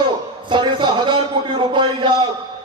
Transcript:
6,500 कोटी रुपये या.